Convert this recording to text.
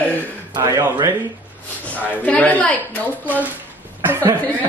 All right, y'all ready? All right, we Can I get like nose plugs?